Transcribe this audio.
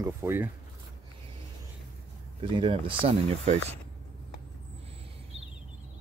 For you, because you don't have the sun in your face.